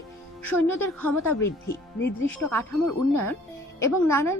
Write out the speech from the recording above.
সৈন্যদের ক্ষমতা বৃদ্ধি, নির্দিষ্ট কাঠামোর উন্নয়ন এবং নানান।